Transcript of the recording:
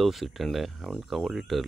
It and I haven't covered it earlier.